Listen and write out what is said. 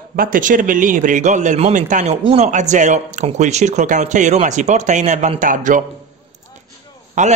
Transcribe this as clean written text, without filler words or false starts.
batte Cervellini per il gol del momentaneo 1-0 con cui il Circolo Canottieri Roma si porta in vantaggio. Al